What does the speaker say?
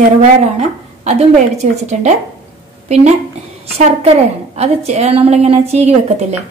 ചെറുപയറാണ്, അതും വേവിച്ച് വെച്ചിട്ടുണ്ട്. പിന്നെ ശർക്കരയാണ്, അത് നമ്മളിങ്ങനെ ചീകി വെക്കത്തില്ലേ,